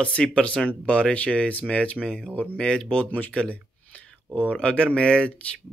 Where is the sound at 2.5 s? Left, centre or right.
Centre.